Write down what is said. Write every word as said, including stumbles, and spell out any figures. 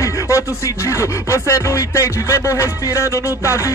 Outro sentido, você não entende, mesmo respirando não tá vivo.